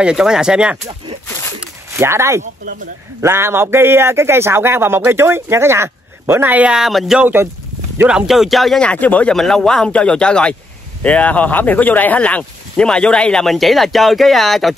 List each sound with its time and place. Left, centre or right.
0.0 s speech: centre
1.6 s a sound: centre
2.6 s speech: right
3.2 s a man's voice: centre